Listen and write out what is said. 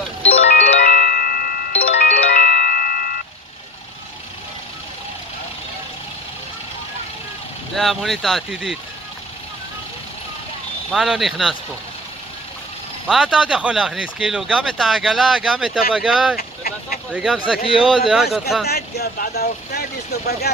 זה המונית העתידית. מה לא נכנס פה? מה אתה עוד יכול להכניס? כאילו, גם את העגלה, גם את הבגאז' וגם שקיות, ורק אותך. קטן גם, על האופניים יש לו בגאז'.